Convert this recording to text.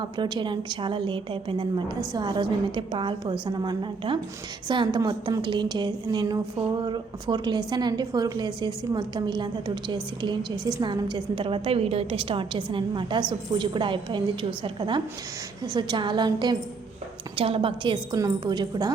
Upload చేయడానికి చాలా late అయిపోయింది అనమాట. సో ఆ రోజు మేమైతే పాలు పోసాం అన్నమాట. సో అంత మొత్తం క్లీన్ చేసి నేను 4కి లేసానండి. 4కి లేసేసి మొత్తం ఇల్లంతా తుడిచేసి క్లీన్ చేసి స్నానం చేసిన తర్వాత వీడియో అయితే స్టార్ట్ చేశాను అనమాట. సో పూజ కూడా అయిపోయింది, చూసారు కదా. సో చాలా అంటే చాలా బాగా చేసుకున్నాం పూజ కూడా.